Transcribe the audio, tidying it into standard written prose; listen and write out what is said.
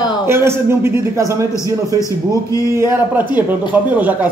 Eu recebi um pedido de casamento esse dia no Facebook e era pra ti. Perguntou, Fabíola, já casou?